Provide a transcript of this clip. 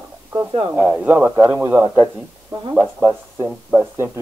Concert. Ah, eza na bacarré moko eza na kati. Basimplifie.